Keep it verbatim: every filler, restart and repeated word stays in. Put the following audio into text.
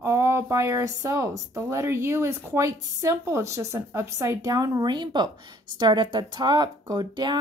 All by ourselves. The letter U is quite simple. It's just an upside down rainbow. Start at the top, go down.